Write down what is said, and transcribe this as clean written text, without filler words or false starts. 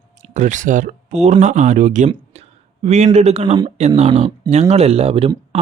Krish sir പൂർണ്ണ ആരോഗ്യം വീണ്ടെടുക്കണം എന്നാണ് ഞങ്ങളെല്ലാവരും.